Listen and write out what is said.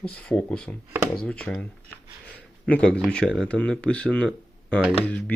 З фокусом, а звичайно. Ну как звичайно, там написано. А, USB.